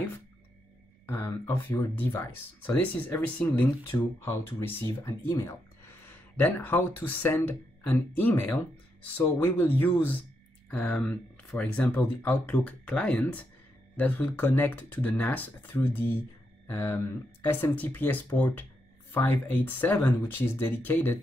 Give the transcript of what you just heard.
Of your device. So this is everything linked to how to receive an email. Then how to send an email. So we will use, for example, the Outlook client that will connect to the NAS through the SMTPS port 587, which is dedicated.